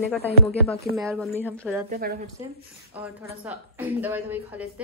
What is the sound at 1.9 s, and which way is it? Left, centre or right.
Speech, right.